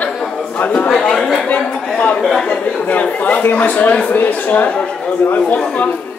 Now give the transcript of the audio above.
Ali não tem muito barulho também. Não, tem uma escola em frente, né? Eu encontro lá.